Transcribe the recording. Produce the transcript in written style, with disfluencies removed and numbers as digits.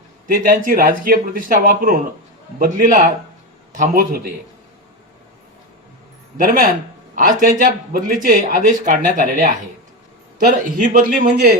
ते त्यांची राजकीय प्रतिष्ठा वापरून बदलीला थांबवत होते. दरम्यान आज त्यांच्या बदलीचे आदेश काढण्यात आलेले आहेत. तर ही बदली म्हणजे.